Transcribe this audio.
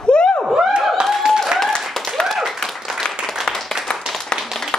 Woo!